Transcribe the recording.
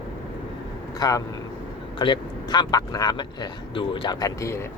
ข้ามเขาเรียกข้ามปากน้ำดูจากแผนที่เนี่ย